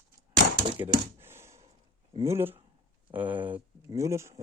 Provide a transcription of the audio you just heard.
Викидаємо. Мюллер.